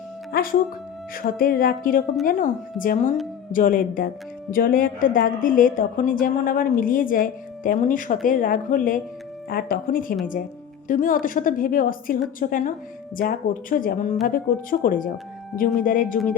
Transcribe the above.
আসুক। সতের রাগ কীরকম জানো? যেমন জলের দাগ। জলে একটা দাগ দিলে তখনই যেমন আবার মিলিয়ে যায়, তেমনই সতের রাগ হলে আর তখনই থেমে যায়। তুমি অত শত ভেবে অস্থির হচ্ছ কেন? যা করছো যেমনভাবে করছো করে যাও। জমিদারের।